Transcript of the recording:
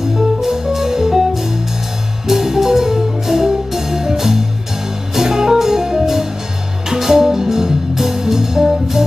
(no speech)